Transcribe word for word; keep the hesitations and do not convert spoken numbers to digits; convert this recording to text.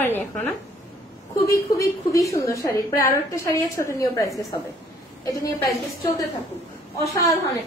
হয়নি এখনো না? খুবই খুবই খুবই সুন্দর শাড়ি। প্রায় আরো একটা শাড়ি আছে, ওটা নিয়েও প্রাইস গেস হবে। এটা নিয়ে প্রাইস গেস চলতে থাকুক। অসাধারণ।